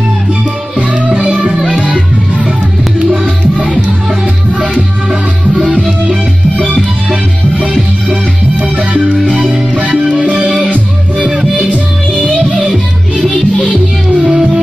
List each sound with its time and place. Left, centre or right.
0.7 s music: right
3.1 s music: right
5.5 s music: centre
7.1 s music: right
10.4 s music: centre
14.2 s music: centre